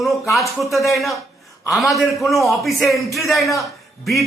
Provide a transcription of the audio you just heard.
কোনো কাজ করতে দেয় না, আমাদের কোনো অফিসে এন্ট্রি দেয় না।